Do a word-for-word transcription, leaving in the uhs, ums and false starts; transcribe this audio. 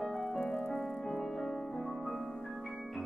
(no speech)